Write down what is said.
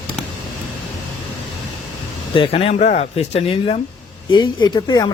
তো এখানে আমরা ফেসটা নিয়ে নিলাম। এটাতে আমরা।